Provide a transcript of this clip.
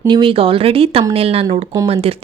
ನೀವೀಗ ಆಲ್ರೆಡಿ ತಮ್ನೇಲ್ನ ನೋಡ್ಕೊಂಬಂದಿರ್ತೀರ.